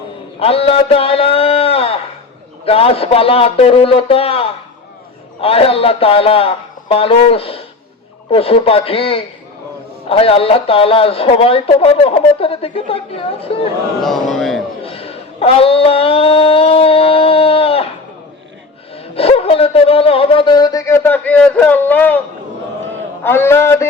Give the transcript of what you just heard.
আল্লাহ তাআলা গাছপালা, তরুলতা, আয় আল্লাহ তাআলা, মানুষ, পশু পাখি, আয় আল্লাহ তাআলা, সবাই তোমার রহমতের দিকে তাকিয়ে আছে। আল্লাহ, সকলে তোমার রহমতের দিকে তাকিয়ে আছে। আল্লাহ, আল্লাহ।